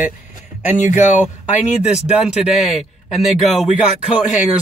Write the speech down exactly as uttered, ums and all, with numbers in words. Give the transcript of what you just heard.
And you go, I need this done today. And they go, we got coat hangers.